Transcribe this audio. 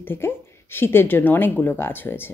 থেকে শীতের জন্য অনেকগুলো গাছ হয়েছে।